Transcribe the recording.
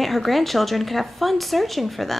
Her grandchildren could have fun searching for them.